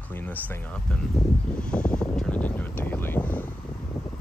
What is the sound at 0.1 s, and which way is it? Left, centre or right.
Speech, centre.